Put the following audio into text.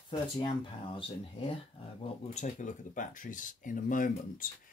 30 amp hours in here. Well, we'll take a look at the batteries in a moment.